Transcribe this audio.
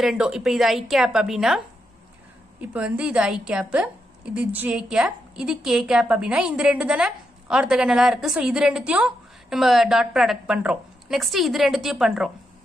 ரெண்டும் இப்போ இது ஐ கேப் அப்படின்னா, இப்போ வந்து இது ஐ கேப்பு, இது ஜே கேப், இது கே கேப் அப்படின்னா இந்த ரெண்டு தானே ஆர்த்தகனலாக இருக்குது. ஸோ இது ரெண்டுத்தையும் நம்ம டாட் ப்ராடக்ட் பண்ணுறோம். நெக்ஸ்ட் இது ரெண்டுத்தையும் பண்ணுறோம்.